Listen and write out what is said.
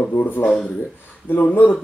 பியூட்டிஃபுல்லாக வந்திருக்கு. இதில் இன்னொரு